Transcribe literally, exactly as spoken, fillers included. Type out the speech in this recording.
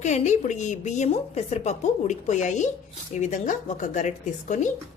Okay అండి, ఇప్పుడు ఈ బియ్యము పెసరపప్పు ఉడికిపోయాయి. ఈ విధంగా ఒక గరిటె తీసుకొని.